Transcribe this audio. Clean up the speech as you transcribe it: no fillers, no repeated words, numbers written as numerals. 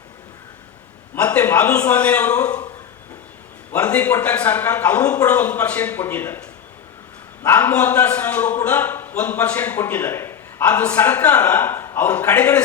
ಮತ್ತು ಮಾಧುಸ್ವಾಮಿ ಅವರು ವರದಿ ಕೊಟ್ಟಾಗ ಸರ್ಕಾರಕ್ಕೆ ಅವರು ಕೂಡ 1% ಕೊಟ್ಟಿದ್ದಾರೆ. ನಾಗಮೋಹನ್ ದಾಸ್ನವರು ಕೂಡ 1% ಕೊಟ್ಟಿದ್ದಾರೆ. ಆದರೆ ಸರ್ಕಾರ ಅವ್ರ ಕಡೆಗಣಿಸಿ.